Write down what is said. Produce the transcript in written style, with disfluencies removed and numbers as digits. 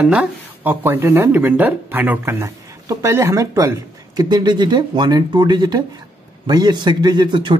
करना है और quotient and remainder find out करना है। तो पहले हमें 12 कितने डिजिट है, 1 एंड 2 डिजिट है भाई, ये 6 डिजिट तो छोटी।